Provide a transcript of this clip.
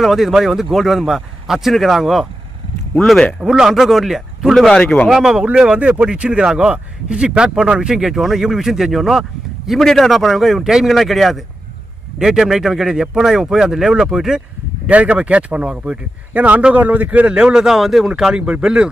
வந்து இது மாதிரி வந்து கோல்டு வந்து அச்சுன்னுக்கிறாங்க. உள்ளவே உள்ள அண்டர் கிரவுண்ட்லேயே உள்ளவே அரைக்குவாங்க. ஆமாம், உள்ளே வந்து போட்டு இச்சுன்னுக்கிறாங்க. இச்சி பேக் பண்ணுற விஷயம் கேட்டோன்னா இவங்களுக்கு விஷயம் தெரிஞ்சோன்னா இமீடியட்டாக என்ன பண்ணுவாங்க, இவங்க டைமிங்லாம் கிடையாது, day time night time கிடையாது. எப்போனா இவங்க போய் அந்த லெவலில் போயிட்டு டேரெக்டாக போய் கேட்ச் பண்ணுவாங்க போயிட்டு. ஏன்னா அண்டர் கிரவுண்டில் வந்து கீழே லெவலில் தான் வந்து உனக்கு காலிங் பெல்லு.